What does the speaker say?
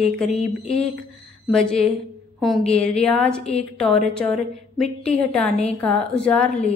करीब 1 बजे होंगे। रियाज एक टॉर्च और मिट्टी हटाने का औजार ले।